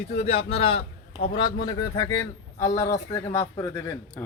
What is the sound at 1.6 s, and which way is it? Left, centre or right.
A man's voice, centre.